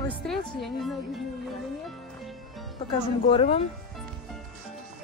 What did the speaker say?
Третья, я не знаю, видно ее или нет. Покажем горы вам.